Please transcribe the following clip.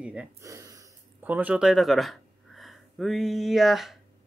いね。この状態だから。ういや。